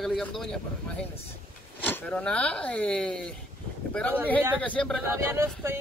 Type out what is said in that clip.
Gandoña, pero imagínense. Pero nada, esperamos mi gente que siempre... Todavía no estoy.